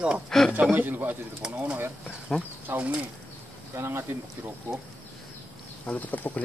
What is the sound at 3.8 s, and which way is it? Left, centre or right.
Speech, right.